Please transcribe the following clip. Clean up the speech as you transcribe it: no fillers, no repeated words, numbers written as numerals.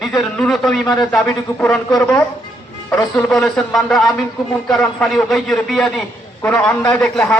নিজের ন্যূনতম ইমানের দাবিটুকু পূরণ করব। রসুল বলেছেন, মানরা আমিনকুম মুনকারান ফালিয়ুগাইয়ির বিয়াদি, কোন অন্যায় দেখলে।